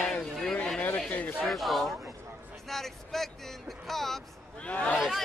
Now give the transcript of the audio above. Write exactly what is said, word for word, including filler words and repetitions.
Is doing a meditative circle. Is not expecting the cops. Not.